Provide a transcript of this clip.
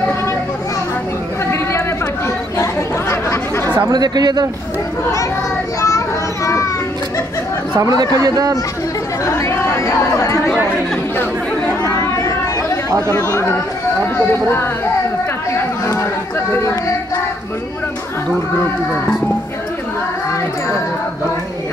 सामने देखो जी इधर, सामने देखो जी इधर। आ करो करो, आप भी करो करो। दूर दूर की।